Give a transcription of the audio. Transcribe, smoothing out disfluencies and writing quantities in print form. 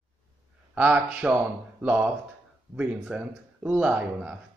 Action, Lord Vincent Lionheart.